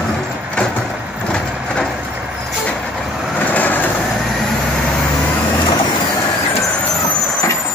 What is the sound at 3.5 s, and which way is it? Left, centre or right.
Vehicle, left.